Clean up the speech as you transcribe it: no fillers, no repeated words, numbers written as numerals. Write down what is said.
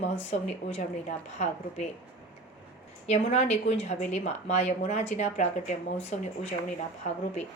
મહોત્સવની ઉજવણીના ભાગરૂપે યમુના નિકુંજ હવેલીમાં મા યમુનાજીના પ્રાગટ્ય મહોત્સવની ઉજવણીના ભાગરૂપે.